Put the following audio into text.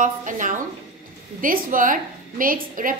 Of a noun. This word makes